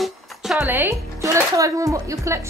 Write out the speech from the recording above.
Charlie, do you want to tell everyone what your collection